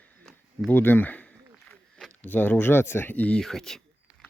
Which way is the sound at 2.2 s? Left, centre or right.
Left.